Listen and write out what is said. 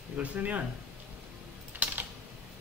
이걸 쓰면.